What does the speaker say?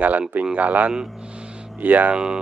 Peninggalan-peninggalan yang